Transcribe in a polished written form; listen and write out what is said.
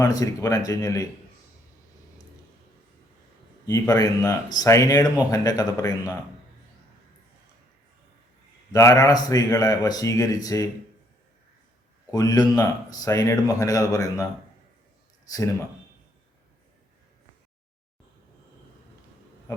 ശരിക്കും പറയാൻ വെച്ച് കഴിഞ്ഞാൽ ഈ പറയുന്ന സൈനൈഡ് മോഹന്റെ കഥ പറയുന്ന, ധാരാളം സ്ത്രീകളെ വശീകരിച്ച് കൊല്ലുന്ന സൈനൈഡ് മോഹന്റെ കഥ പറയുന്ന സിനിമ.